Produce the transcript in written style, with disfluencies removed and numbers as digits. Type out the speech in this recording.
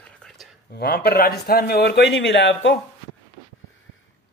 वहां पर राजस्थान में और कोई नहीं मिला आपको?